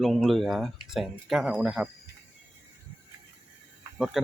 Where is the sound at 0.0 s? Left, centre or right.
Centre.